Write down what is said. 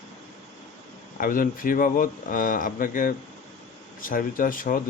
আবেদন ফি বাবদ আপনাকে সার্ভিস চার্জ সহ।